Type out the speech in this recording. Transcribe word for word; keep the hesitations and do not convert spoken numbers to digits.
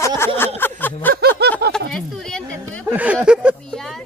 Es tu diente tuyo porque lo cepillas.